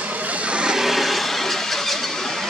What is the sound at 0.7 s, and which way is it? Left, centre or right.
Squeal, centre.